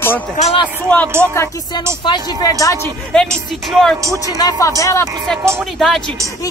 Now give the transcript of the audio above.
Panther. Cala sua boca que cê não faz de verdade. MC de Orkut na favela, por ser comunidade.